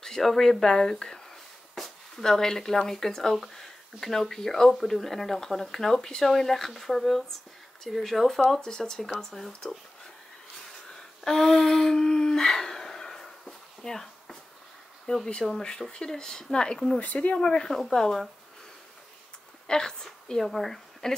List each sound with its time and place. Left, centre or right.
0.0 s speech: centre
10.9 s a sound: centre
15.1 s speech: left
17.0 s speech: left
17.4 s speech: centre
19.7 s a woman's voice: centre